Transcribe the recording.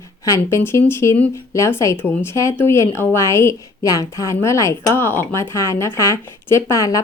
หั่นเป็นชิ้นๆ แล้วใส่ถุงแช่ตู้เย็นเอาไว้ อยากทานเมื่อไหร่ก็เอาออกมาทานนะคะ เจ๊ปารับ